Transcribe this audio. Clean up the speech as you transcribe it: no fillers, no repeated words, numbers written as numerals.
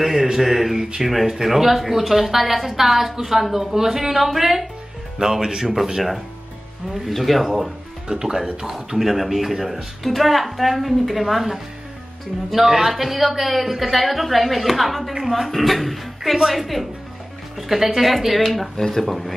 Es el chisme este, ¿no? Yo escucho, ya se está excusando. Como soy un hombre. No, pues yo soy un profesional. ¿Y yo qué hago ahora? Que tú calla, tú mírame a mí que ya verás. Tú tráeme mi crema, anda. Si no, no, has tenido que traer otro primer, hija. No tengo más. Tengo este. Pues que te eches este, venga. Este para mí.